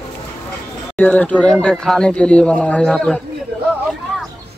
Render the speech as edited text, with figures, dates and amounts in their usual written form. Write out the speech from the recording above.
ये रेस्टोरेंट है, खाने के लिए बना है यहाँ पे।